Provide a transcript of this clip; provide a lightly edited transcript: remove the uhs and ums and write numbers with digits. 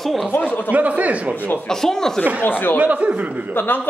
そうなんですか。 7000円しますよ。あ、そんなんするんですか。 7000円するんですよ。何